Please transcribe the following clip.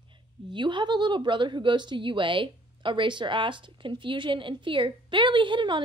You have a little brother who goes to UA? Eraser asked, confusion and fear barely hidden on